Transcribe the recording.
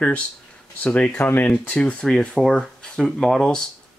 So they come in 2, 3, and 4 flute models.